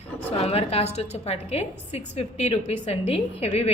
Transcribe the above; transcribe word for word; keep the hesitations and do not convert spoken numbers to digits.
స్వామివారి కాస్ట్ వచ్చేపాటికి six fifty rupees అండి. హెవీ.